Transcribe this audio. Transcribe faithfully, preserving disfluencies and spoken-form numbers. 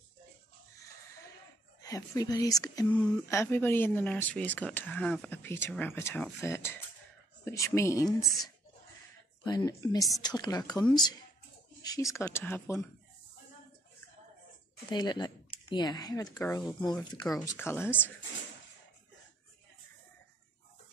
Everybody's, um, everybody in the nursery has got to have a Peter Rabbit outfit, which means when Miss Toddler comes, she's got to have one. They look like, yeah, here are the girl, more of the girls' colours.